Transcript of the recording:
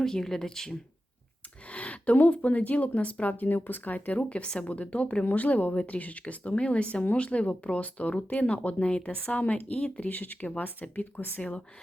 Дорогі глядачі. Тому в понеділок насправді не опускайте руки, все буде добре. Можливо, ви трішечки стомилися, можливо, просто рутина одне і те саме, і трішечки вас це підкосило.